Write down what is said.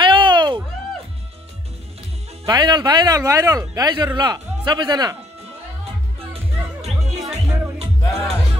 आयो viral viral viral गाइजहरू ल सबैजना।